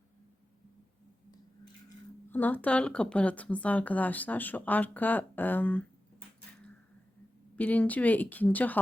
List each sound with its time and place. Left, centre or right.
2.3 s a woman's voice: centre
7.5 s a woman's voice: centre